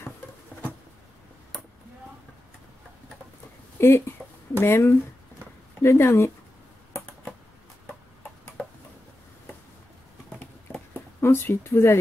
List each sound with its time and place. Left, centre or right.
3.7 s speech: left
11.1 s a woman's voice: left